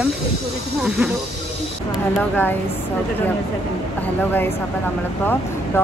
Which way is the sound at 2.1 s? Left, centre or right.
Centre.